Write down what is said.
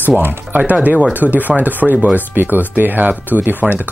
One. I thought they were two different flavors because they have two different